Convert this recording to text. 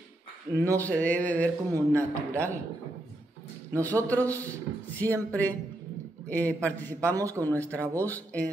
No se debe ver como natural. Nosotros siempre participamos con nuestra voz en